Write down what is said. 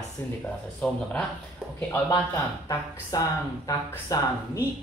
休んでください。សូមសម្រាក OK ឲ្យបានច្រើន たくさんたくさんに。